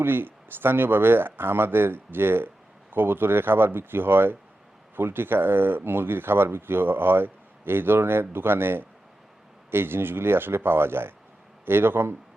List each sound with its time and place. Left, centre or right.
0.0 s speech: right